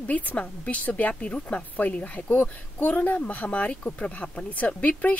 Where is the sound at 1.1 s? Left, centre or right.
Left.